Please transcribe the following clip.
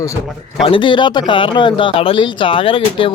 പണി തീരാത്ത കാരണം എന്താ? കടലിൽ ചാകര കിട്ടിയ.